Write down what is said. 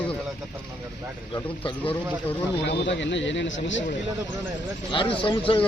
ಗಟ್ರ ತೆಗ್ದವರು ಬಿಟ್ಟವರು ನೋಡೋದಿಲ್ಲ. ಗ್ರಾಮದಾಗ ಇನ್ನೂ ಏನೇನು ಸಮಸ್ಯೆಗಳು? ಭಾರಿ ಸಮಸ್ಯೆ.